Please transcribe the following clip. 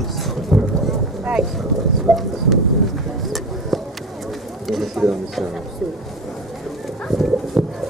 Thanks.